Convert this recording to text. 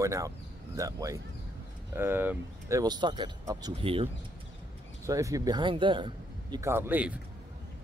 Going out that way. They will stock it up to here. So if you're behind there, you can't leave.